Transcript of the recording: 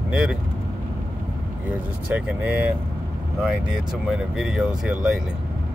Nitty. Yeah, just checking in. No, I ain't did too many videos here lately.